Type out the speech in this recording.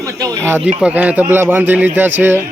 આ દીપક અહીંયા તબલા બાંધી લીધા છે.